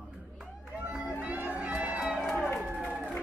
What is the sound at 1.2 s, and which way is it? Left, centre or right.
Music, right.